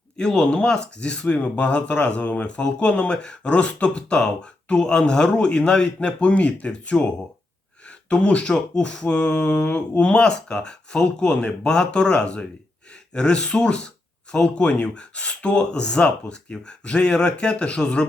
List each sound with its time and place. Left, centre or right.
0.2 s speech: centre